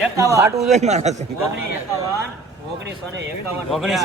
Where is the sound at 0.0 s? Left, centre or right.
Centre.